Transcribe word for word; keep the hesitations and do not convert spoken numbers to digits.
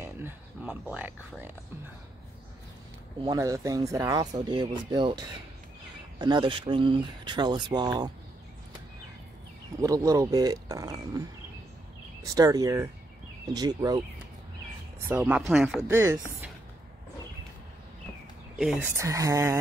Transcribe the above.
And my black Krim. One of the things that I also did was built another string trellis wall with a little bit um, sturdier jute rope. So my plan for this is to have